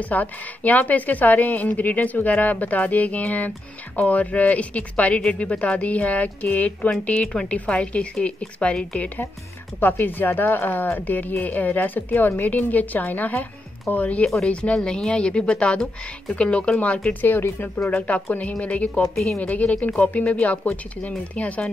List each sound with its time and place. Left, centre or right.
0.1 s a woman's voice: left
9.8 s a woman's voice: left
17.2 s speech: left
17.9 s speech: left